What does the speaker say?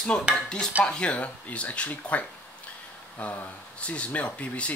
Note that this part here is actually quite, since it's made of PVC,